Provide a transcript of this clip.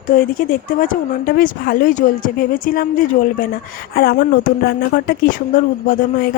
তো এদিকে দেখতে পাচ্ছ উনুনটা বেশ ভালোই জ্বলছে, ভেবেছিলাম যে জ্বলবে না। আর আমার নতুন রান্নাঘরটা কী সুন্দর উদ্বোধন হয়ে গেল।